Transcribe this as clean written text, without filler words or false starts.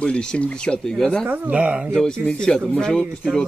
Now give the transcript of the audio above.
Были 70-е годы, Да. До 80-х мы же выпустили вот.